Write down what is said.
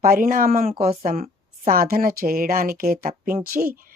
పరిణామం కోసం సాధన చేయడానికే తప్పించి.